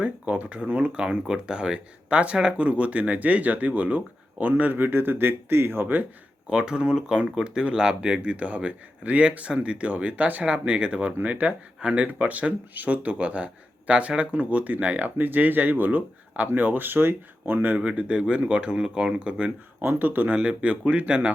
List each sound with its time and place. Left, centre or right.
0.0 s speech: right
6.5 s speech: centre
8.2 s speech: right
17.7 s speech: right
19.8 s speech: right
20.3 s speech: right